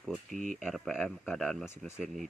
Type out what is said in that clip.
Bodi, RPM, keadaan masih mesin.